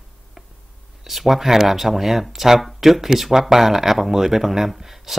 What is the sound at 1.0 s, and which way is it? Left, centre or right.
Speech, centre.